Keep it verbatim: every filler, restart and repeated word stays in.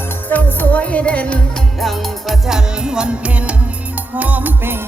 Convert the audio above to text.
เจ้าสวยเด่น ดังพระจันทร์วันเพ็ญ หอมเป่ง